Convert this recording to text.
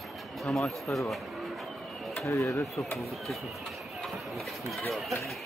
Çam ağaçları var. Her yerde çok, oldukça çok.